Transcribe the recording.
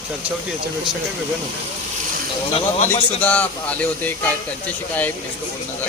चर्चा होती, याच्यापेक्षा काही वेगळं नव्हतं. नवाब मलिक सुद्धा आले होते, काय त्यांच्याशी काय नेमकं बोलणं झालं?